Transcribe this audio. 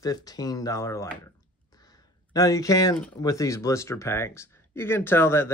$15 lighter. Now you can, with these blister packs, you can tell that